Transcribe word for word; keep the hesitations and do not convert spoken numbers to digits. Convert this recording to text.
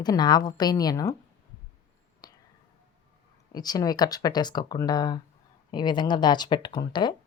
ఇది నా ఒపీనియను. ఇచ్చినవి ఖర్చు పెట్టేసుకోకుండా ఈ విధంగా దాచిపెట్టుకుంటే.